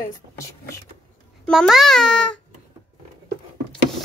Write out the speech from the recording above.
Mama.